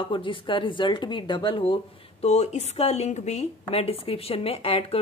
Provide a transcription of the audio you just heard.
और जिसका रिजल्ट भी डबल हो, तो इसका लिंक भी मैं डिस्क्रिप्शन में ऐड कर।